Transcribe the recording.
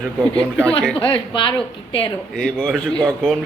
কখন কাকে বয়স 12 কি 13, এই বয়সে কখন।